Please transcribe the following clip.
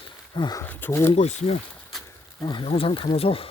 좋은 거 있으면 영상 담아서.